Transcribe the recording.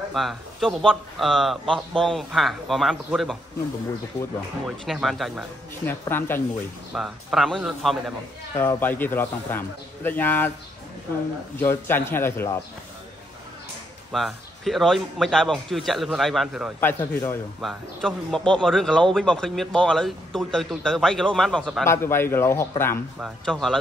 បាទចុះប្រវត្តិរបស់បងផាប្រហែលប្រកួតទេបង? ខ្ញុំ6ប្រកួតបង។ មួយឈ្នះបានចាញ់បាន? ឈ្នះ5ចាញ់1។ បាទ5ហ្នឹងលទ្ធផលមិនដែរបង? វាយគេត្រឡប់ទាំង5បញ្ញាគឺយកចាញ់ឈ្នះដោយត្រឡប់។ បាទភាគរយមិនដែរបងជឿជាក់លើខ្លួនឯងបានភាគរយ? 80% បង។ បាទចុះមកបកមករឿងគីឡូវិញបងឃើញមានបងឥឡូវទូចទៅទូចទៅវាយគីឡូប៉ុន្មានបងសប្តាហ៍? បាទទៅវាយគីឡូ65។ បាទចុះឥឡូវ។